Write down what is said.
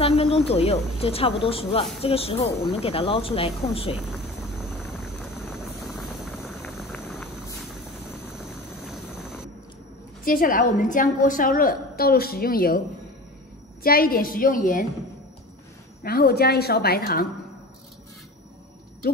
3分钟左右就差不多熟了。这个时候我们给它捞出来控水。接下来我们将锅烧热，倒入食用油，加一点食用盐，然后加一勺白糖。如